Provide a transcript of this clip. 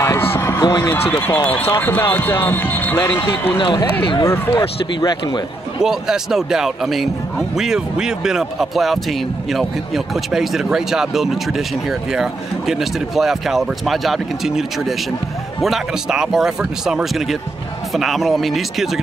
Going into the fall. Talk about letting people know, hey, we're a force to be reckoned with. Well, that's no doubt. I mean, we have been a playoff team. You know, Coach Mays did a great job building the tradition here at Viera, getting us to the playoff caliber. It's my job to continue the tradition. We're not going to stop. Our effort in the summer is going to get phenomenal. I mean, these kids are